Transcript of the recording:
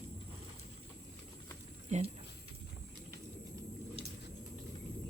Yan.